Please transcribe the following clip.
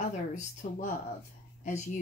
Others to love as you.